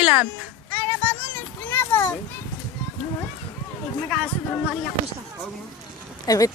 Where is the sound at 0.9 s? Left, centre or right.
Centre.